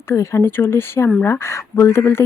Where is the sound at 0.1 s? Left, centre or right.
Left.